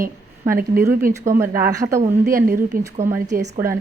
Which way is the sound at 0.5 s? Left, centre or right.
Right.